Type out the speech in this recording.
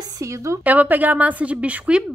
Eu vou pegar a massa de biscuit.